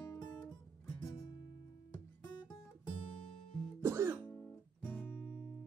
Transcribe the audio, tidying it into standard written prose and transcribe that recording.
(no speech)